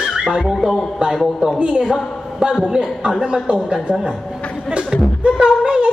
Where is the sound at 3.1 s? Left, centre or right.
Right.